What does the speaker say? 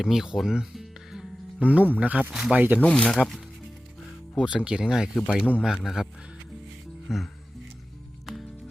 มีขน นุ่มๆนะครับ ใบจะนุ่มนะครับ พูดสังเกตง่ายๆคือใบนุ่มมากนะครับ